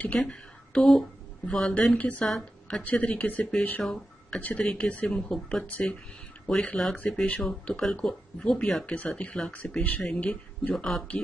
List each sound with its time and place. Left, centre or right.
0.2 s speech: centre
2.2 s a woman's voice: centre
2.8 s speech: left
3.8 s speech: centre
4.4 s speech: centre